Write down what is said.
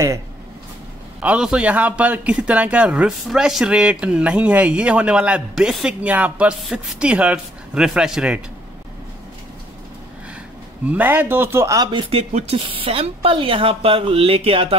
है। और दोस्तों यहाँ पर किसी तरह का रिफ्रेश रेट नहीं है, ये होने वाला है बेसिक यहाँ पर 60 hertz refresh rate. मैं दोस्तों अब इसके कुछ सैंपल यहाँ पर लेके आता